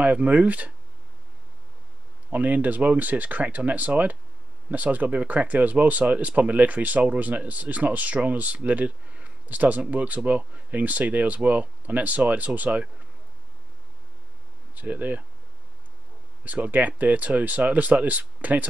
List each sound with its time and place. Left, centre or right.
0.0 s speech: right
2.3 s speech: right
14.8 s speech: right
16.4 s speech: right